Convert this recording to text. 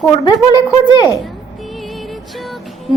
করবে বলে খোঁজে?